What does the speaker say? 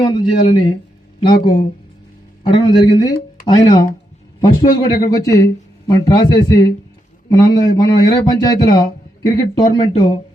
చేయాలని నాకు అడగడం జరిగింది. ఆయన ఫస్ట్ రోజు కూడా ఇక్కడికి వచ్చి మనం ట్రాస్ వేసి మన 20 పంచాయతీల క్రికెట్ టోర్నమెంటు.